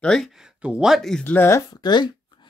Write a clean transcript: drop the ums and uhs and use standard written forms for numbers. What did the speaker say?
Okay, so what is left, okay,